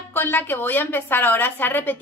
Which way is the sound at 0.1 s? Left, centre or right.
Left.